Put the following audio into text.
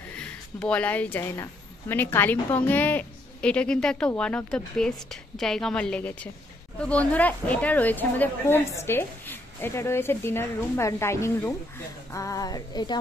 বলাই যায় না। মানে কালিম্পংয়ে এটা কিন্তু একটা one of the best জায়গা আমার লেগেছে। তো বন্ধুরা, এটা রয়েছে আমাদের হোমস্টে, এটা রয়েছে ডিনার রুম বা ডাইনিং রুম, আর এটা।